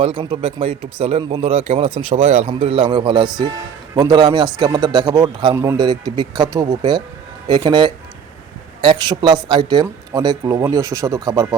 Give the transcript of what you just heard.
Welcome to back my YouTube channel. বন্ধুরা, কেমন আছেন সবাই? আলহামদুলিল্লাহ, আমিও ভালো আছি। বন্ধুরা, আমি আজকে আপনাদের দেখাবো ধানমন্ডির একটি বিখ্যাত বুফে। এখানে 100+ আইটেম, অনেক লোভনীয় সুস্বাদু খাবার পাওয়া।